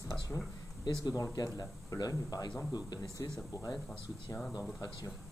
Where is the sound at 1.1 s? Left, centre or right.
Left.